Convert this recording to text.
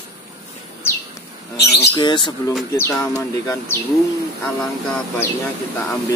Oke, sebelum kita mandikan burung, alangkah baiknya kita ambil